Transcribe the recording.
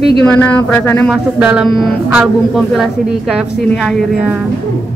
Gimana perasaannya masuk dalam album kompilasi di KFC ini akhirnya?